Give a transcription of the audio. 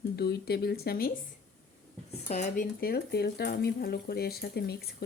2 table চামচ soybean তেল। তেলটা আমি ভালো করে এর সাথে মিক্স করে।